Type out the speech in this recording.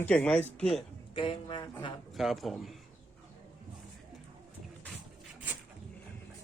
เก่งไหมพี่ เก่งมากครับ ครับผม